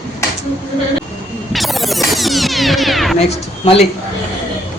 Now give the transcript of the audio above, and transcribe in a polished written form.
Next మళ్ళీ.